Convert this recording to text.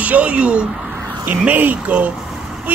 Show you in Mexico.